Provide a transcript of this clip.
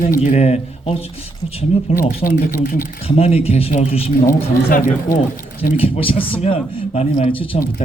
길에 재미가 별로 없었는데 그럼 좀 가만히 계셔 주시면 너무 감사하겠고 재밌게 보셨으면 많이 많이 추천 부탁.